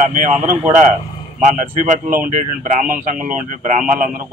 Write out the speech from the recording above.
మేమందరం కూడా మా నర్సీపట్నంలో ఉండేటువంటి బ్రాహ్మణ సంఘంలో ఉండే బ్రాహ్మణులందరూ.